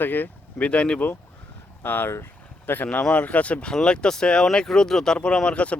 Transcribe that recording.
থেকে বিদায় নিব। আর দেখেন আমার কাছে ভাল লাগতেছে, অনেক রৌদ্র, তারপর আমার কাছে।